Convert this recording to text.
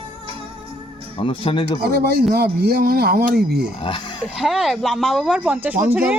অনুষ্ঠানেই তো। আরে ভাই না, বিয়ে মানে আমারই বিয়ে। হ্যাঁ, মা বাবার 50 বছরের।